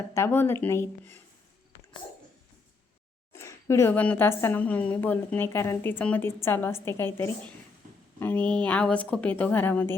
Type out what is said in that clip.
आत्ता बोलत नाहीत. व्हिडिओ बनवत असताना म्हणून मी बोलत नाही, कारण तिचं मध्येच चालू असते काहीतरी आणि आवाज खूप येतो घरामध्ये.